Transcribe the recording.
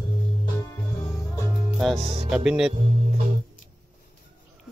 Tapos cabinet.